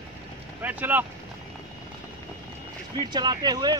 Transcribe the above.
पैर चलाओ, स्पीड चलाते हुए।